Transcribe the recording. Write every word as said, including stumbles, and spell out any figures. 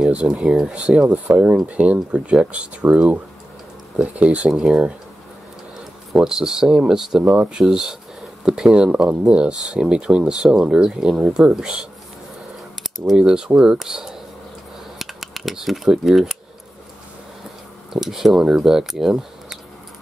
Is in here. See how the firing pin projects through the casing here? Well, it's the same as the notches, the pin on this in between the cylinder in reverse. The way this works is you put your, put your cylinder back in.